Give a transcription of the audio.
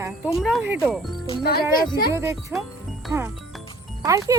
তোমরাও হেঁটো, তোমরা যারা ভিডিও দেখছো, হ্যাঁ পার্কে।